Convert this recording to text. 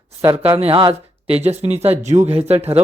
सरकारने आज तेजस्विनीचा जीव घ्यायचं ठरवलं.